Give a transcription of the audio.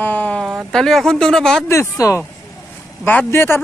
তাহলে এখন তোমরা ভাত দিচ্ছ, ভাত দিয়ে তারপর।